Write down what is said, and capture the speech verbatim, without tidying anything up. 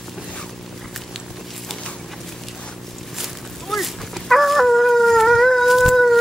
(no speech)